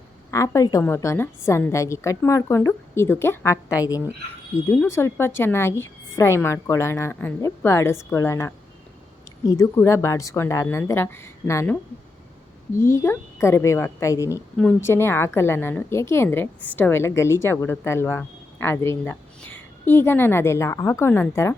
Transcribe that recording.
Apple ಟೊಮೊಟೊನ ಸಣ್ಣದಾಗಿ cut ಮಾಡಿಕೊಂಡು ಇದಕ್ಕೆ ಹಾಕ್ತಾಯಿದ್ದೀನಿ. ಇದನ್ನು ಸ್ವಲ್ಪ ಚೆನ್ನಾಗಿ ಫ್ರೈ ಮಾಡ್ಕೊಳ್ಳೋಣ, ಅಂದರೆ ಬಾಡಿಸ್ಕೊಳ್ಳೋಣ. ಇದು ಕೂಡ ಬಾಡಿಸ್ಕೊಂಡಾದ ನಂತರ ನಾನು ಈಗ ಕರಿಬೇವು ಹಾಕ್ತಾಯಿದ್ದೀನಿ. ಮುಂಚೆನೇ ಹಾಕಲ್ಲ ನಾನು, ಯಾಕೆ ಅಂದರೆ ಸ್ಟವ್ ಎಲ್ಲ ಗಲೀಜಾಗ್ಬಿಡುತ್ತಲ್ವ, ಆದ್ದರಿಂದ. ಈಗ ನಾನು ಅದೆಲ್ಲ ಹಾಕೊಂಡ ನಂತರ.